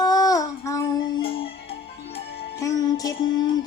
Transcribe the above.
เฮา แฮ่งคิด